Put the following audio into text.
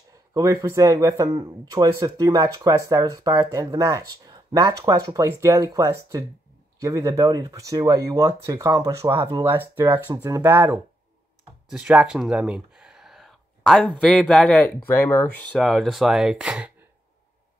You'll be presented with a choice of 3 match quests that expire at the end of the match. Match quests replace daily quests to give you the ability to pursue what you want to accomplish while having less directions in the battle. Distractions, I mean. I'm very bad at grammar, so just like...